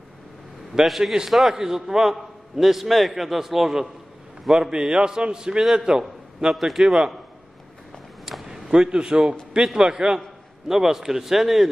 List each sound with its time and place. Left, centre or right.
0.8 s a man's voice: centre
4.5 s a man's voice: centre
5.6 s a man's voice: centre
6.5 s a man's voice: centre
6.8 s a man's voice: centre
8.3 s a sound: centre
8.7 s a man's voice: right